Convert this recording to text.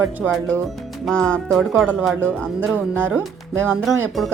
వాళ్ళు, మా తోడికోడలు వాళ్ళు అందరూ ఉన్నారు. మేమందరం ఎప్పుడు.